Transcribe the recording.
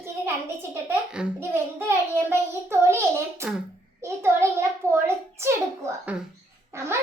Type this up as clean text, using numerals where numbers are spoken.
ഇത് കണ്ടിച്ചിട്ടിട്ട് ഇത് വെന്ത് കഴിയുമ്പോ ഈ തൊളിയില്ലേ, ഈ തൊളി ഇങ്ങനെ പൊളിച്ചെടുക്കുക. നമ്മൾ.